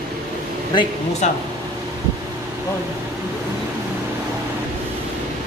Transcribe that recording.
Rick Musang. Oh.